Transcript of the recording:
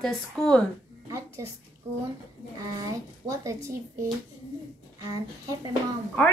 The school. After school, I watch the TV and help my mom.